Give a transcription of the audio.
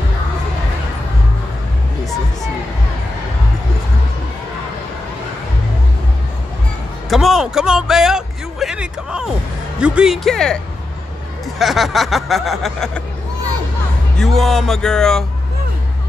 Come on, come on, Belle. You winning, come on. You beating Cat. You won, my girl.